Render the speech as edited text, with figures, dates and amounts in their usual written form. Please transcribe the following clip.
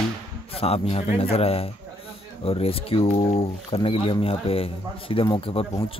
सांप यहाँ पे नज़र आया है और रेस्क्यू करने के लिए हम यहाँ पे सीधे मौके पर पहुँच।